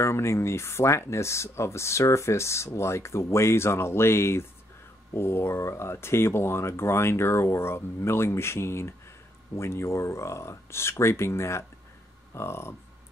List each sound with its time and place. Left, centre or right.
0.0 s speech: left